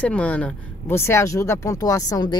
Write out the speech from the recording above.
Semana. Você ajuda a pontuação dele.